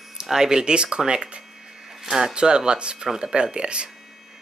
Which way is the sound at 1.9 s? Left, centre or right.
Centre.